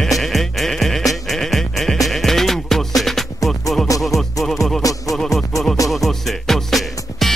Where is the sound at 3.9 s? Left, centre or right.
Left.